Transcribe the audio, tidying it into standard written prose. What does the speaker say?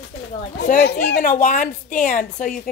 So it's even a wand stand so you can.